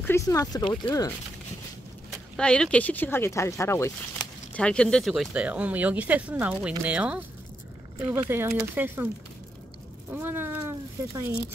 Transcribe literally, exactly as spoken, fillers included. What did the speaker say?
크리스마스 로즈가 이렇게 씩씩하게 잘 자라고 있어요. 잘 견뎌주고 있어요. 어머, 여기 새순 나오고 있네요. 이거 보세요. 요 새순. 어머나 세상에.